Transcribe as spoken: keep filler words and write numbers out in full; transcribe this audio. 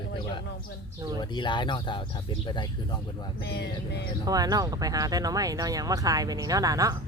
หยอกน้องเพิ่น ถือว่าดีหลายเนาะถ้าถ้าเป็นไปได้คือน้องเพิ่นว่าก็ดีแหละพี่น้องเนาะ เพราะว่าน้องก็ไปหาแต่หน่อไม้เนาะหยังมาขายไปนี่เนาะล่ะเนาะ